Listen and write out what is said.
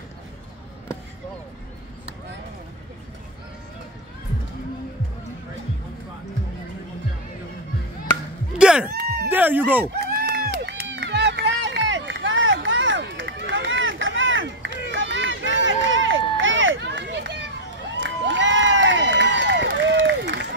There! There you go! Go, Brandon! Go, go! Come on, come on! Come on, go, hey! Hey! Yeah!